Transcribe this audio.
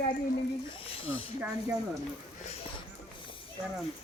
കാര്യമില്ലെങ്കിൽ കാണിക്കാന്ന് പറഞ്ഞു. കയറാന്ന്.